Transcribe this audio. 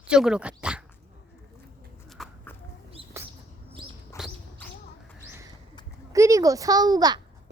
쪽으로 갔다. 그리고 서우가.